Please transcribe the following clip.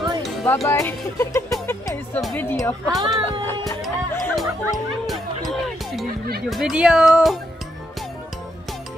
Bye-bye. It's a video. Hi. Sige, video, video.